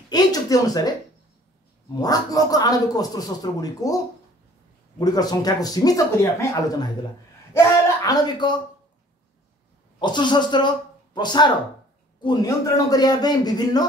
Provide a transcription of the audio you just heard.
ଏହି ଚୁକ୍ତି ଅନୁସାରେ ମାରାତ୍ମକ ଆଣବିକ ଅସ୍ତ୍ରଶସ୍ତ୍ର ଗୁଡ଼ିକର ସଂଖ୍ୟାକୁ ସୀମିତ କରିବା ପାଇଁ ଆଲୋଚନା ହେଇଥିଲା। ଏହା ହେଲା ଆଣବିକ ଅସ୍ତ୍ରଶସ୍ତ୍ର ପ୍ରସାରକୁ ନିୟନ୍ତ୍ରଣ କରିବା ପାଇଁ ବିଭିନ୍ନ।